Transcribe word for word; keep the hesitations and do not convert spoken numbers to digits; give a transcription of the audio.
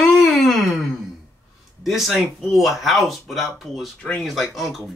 Mmm. This ain't Full House, but I pull strings like Uncle.